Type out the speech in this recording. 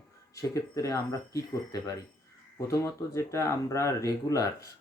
সেক্ষেত্রে আমরা কি করতে পারি? প্রথমত যেটা আমরা রেগুলার